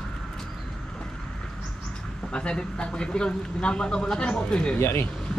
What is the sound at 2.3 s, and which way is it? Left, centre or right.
Speech, left.